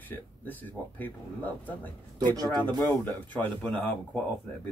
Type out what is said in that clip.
This is what people love, don't they? People around the world that have tried a Bunnahabhain, quite often it'll be